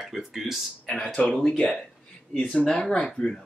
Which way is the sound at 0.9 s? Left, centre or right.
Centre.